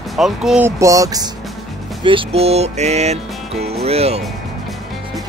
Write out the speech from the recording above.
Uncle Buck's Fishbowl and Grill.